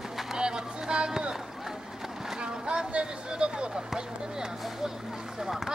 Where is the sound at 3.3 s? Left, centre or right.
Right.